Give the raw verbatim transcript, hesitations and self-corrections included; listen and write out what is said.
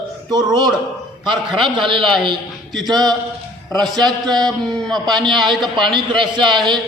तो रोड फार खराब झालेला आहे. तिथं रस्त्यात अम, पाणी आहे का पाणीत रस्ता आहे.